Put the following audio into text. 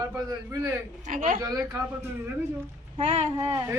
বুঝলে? আগে? জলের খারাপ তুমি দেখেছো? হ্যাঁ হ্যাঁ।